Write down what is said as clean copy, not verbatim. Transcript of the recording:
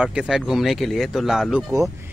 के साइड घूमने के लिए, तो लालू को।